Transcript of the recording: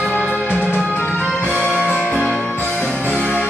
(no speech)